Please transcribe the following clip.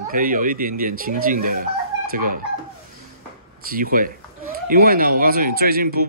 可以有一点点亲近的这个机会。因为呢，我告诉你，最近布。